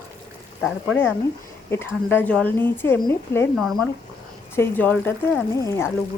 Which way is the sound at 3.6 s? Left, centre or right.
Centre.